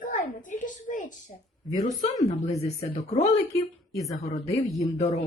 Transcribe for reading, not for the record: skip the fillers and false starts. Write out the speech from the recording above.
Тікаймо, тільки швидше. Вірусон наблизився до кроликів і загородив їм дорогу.